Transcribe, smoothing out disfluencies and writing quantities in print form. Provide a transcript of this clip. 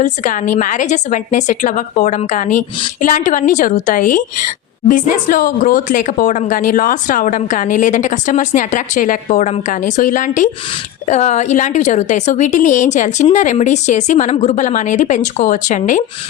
కానీ, మ్యారేజెస్ వెంటనే సెటిల్ అవ్వకపోవడం కానీ, ఇలాంటివన్నీ జరుగుతాయి. బిజినెస్లో గ్రోత్ లేకపోవడం కానీ, లాస్ రావడం కానీ, లేదంటే కస్టమర్స్ని అట్రాక్ట్ చేయలేకపోవడం కానీ, సో ఇలాంటివి జరుగుతాయి. సో వీటిని ఏం చేయాలి? చిన్న రెమెడీస్ చేసి మనం గురుబలం అనేది పెంచుకోవచ్చండి.